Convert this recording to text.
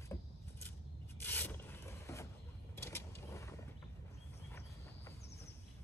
(no speech)